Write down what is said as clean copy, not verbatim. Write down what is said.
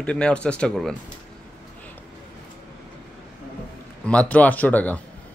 নেওয়ার চেষ্টা করবেন। মাত্র 800 টাকা।